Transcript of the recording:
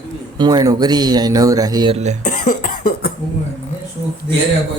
હું એનું કરી અહીં નવરા હી એટલે. ઘેરે કોઈ.